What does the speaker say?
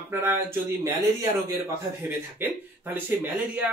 আপনারা যদি ম্যালেরিয়া রোগের কথা ভেবে থাকেন, তাহলে সেই ম্যালেরিয়া